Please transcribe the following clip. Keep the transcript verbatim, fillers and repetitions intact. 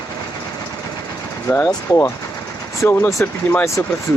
Зараз. О! Все, воно все піднімає, все працює.